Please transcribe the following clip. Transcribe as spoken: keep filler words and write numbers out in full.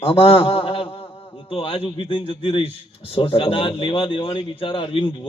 આમાં. હું તો આજ ઊભી થઈને જતી રહીશ. સો ટકા. કદાચ લેવા દેવાની બિચારા અરવિંદ.